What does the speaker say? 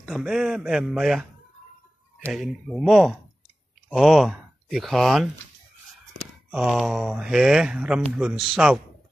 Tam em em mai a, hei in hmu maw? Aw tikhan he Ramhlun South.